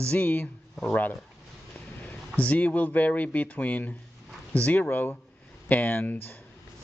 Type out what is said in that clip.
Z, or rather, Z will vary between 0 and